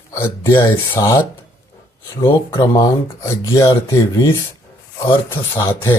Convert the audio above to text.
અધ્યાય 7, શ્લોક ક્રમાંક 11થી 20, અર્થ સાથે.